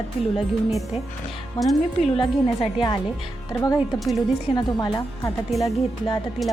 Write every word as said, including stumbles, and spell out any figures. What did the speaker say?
पिलूला घेऊन येते, म्हणून मी पिलूला घेण्यासाठी आले. तर बघा, इथं पिलू दिसली ना तुम्हाला? आता तिला घेतलं, आता तिला.